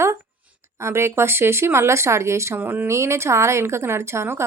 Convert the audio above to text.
Breakfast చేసి మళ్ళీ start చేసినాము. నేనే చాలా వెనుకకు నడిచాను.